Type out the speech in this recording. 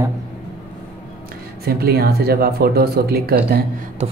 Simply यहाँ से जब आप फ़ोटोज़ को क्लिक करते हैं तो।